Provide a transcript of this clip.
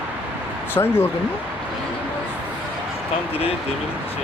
Sen gördün mü? Tam direğe demirin şey.